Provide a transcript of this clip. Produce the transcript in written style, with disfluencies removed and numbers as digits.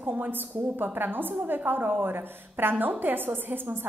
Como uma desculpa para não se envolver com a Aurora, para não ter as suas responsabilidades.